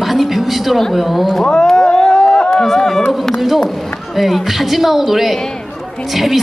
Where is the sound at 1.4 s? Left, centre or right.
Left.